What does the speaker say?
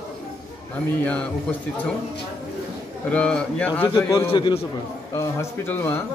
हामी यहाँ उपस्थित छौँ र यहाँ आज परिचय दिनुहोस् न। हस्पिटलमा।